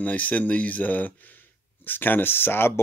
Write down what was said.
And they send these kind of cyborg.